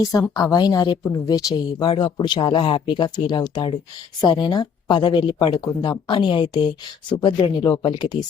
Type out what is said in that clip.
కనీసం అవైనా రేపు నువ్వే చెయ్యి, వాడు అప్పుడు చాలా హ్యాపీగా ఫీల్ అవుతాడు, సరేనా, పద వెళ్ళి పడుకుందాం అని అయితే సుభద్రని లోపలికి.